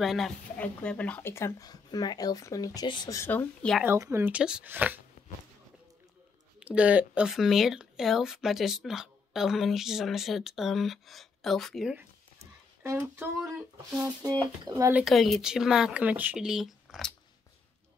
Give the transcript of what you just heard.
Bijna, ik heb maar 11 minuutjes of zo. Ja, 11 minuutjes. Of meer dan 11, maar het is nog 11 minuutjes, dan is het 11 uur. En toen wil ik een YouTube maken met jullie.